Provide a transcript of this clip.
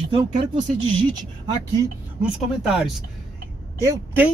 Então eu quero que você digite aqui nos comentários. Eu tenho